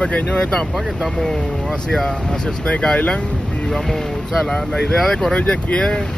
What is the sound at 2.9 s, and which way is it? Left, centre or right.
Speech, left.